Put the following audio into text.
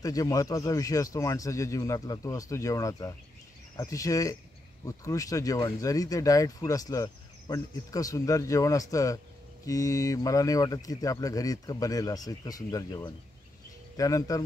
तर जे महत्त्वाचा विषय असतो माणसाच्या जीवनातला तो असतो जेवणाचा. अतिशय उत्कृष्ट जेवण, जरी ते डाएट फूड असलं पण इतकं सुंदर जेवण असतं की मला नाही वाटत की ते आपल्या घरी इतकं बनेल असं इतकं सुंदर जेवण. त्यानंतर.